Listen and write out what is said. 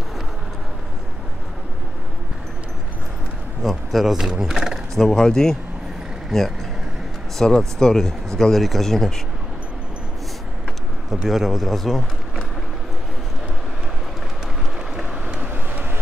No, teraz dzwoni. Znowu Haldi? Nie. Salad Story z Galerii Kazimierz. To biorę od razu.